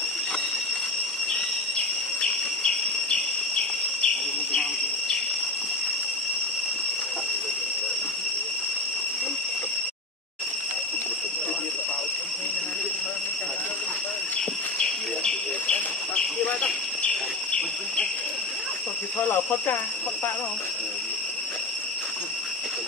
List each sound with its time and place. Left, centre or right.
2.6 s insect: centre
14.8 s a sound: left
19.1 s snake: left